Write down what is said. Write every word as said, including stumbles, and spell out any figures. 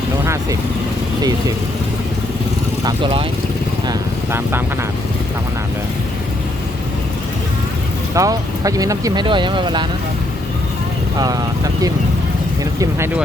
โลห้าสิบ สี่สิบ สามตัวร้อยอ่าตามตามขนาดตามขนาดเลย แล้วเขาจะมีน้ำจิ้มให้ด้วยใช่ไหมเวลานั้น เอ่อน้ำจิ้ม มีน้ำจิ้มให้ด้วย